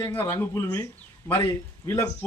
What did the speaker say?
రంగు పులిమి మరి వీళ్ళకు.